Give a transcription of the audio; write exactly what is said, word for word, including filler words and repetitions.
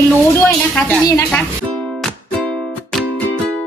รู้ด้วยนะคะที่นี่นะคะ